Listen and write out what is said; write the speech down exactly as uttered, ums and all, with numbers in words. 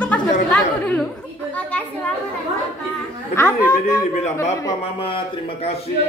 Pas mati lagu dulu. Makasih Mama dan Papa. Berdiri, berdiri, bilang Bapak, Mama, terima kasih.